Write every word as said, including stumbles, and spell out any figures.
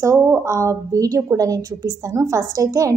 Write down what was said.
So ఆ video కూడా నేను చూపిస్తాను. ఫస్ట్ అయితే.